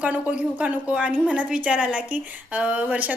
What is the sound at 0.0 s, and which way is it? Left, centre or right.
A woman's voice, right.